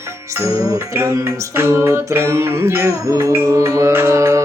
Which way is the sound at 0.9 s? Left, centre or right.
Right.